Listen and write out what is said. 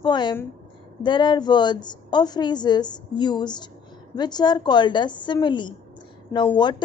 Poem, there are words or phrases used which are called as simile. Now what